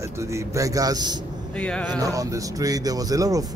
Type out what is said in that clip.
To the beggars, you know, on the street. There was a lot of